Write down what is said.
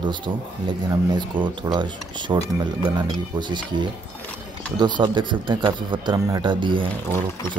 दोस्तों, लेकिन हमने इसको थोड़ा शॉर्ट में बनाने की कोशिश की है। तो दोस्तों आप देख सकते हैं काफ़ी पत्थर हमने हटा दिए हैं और कुछ।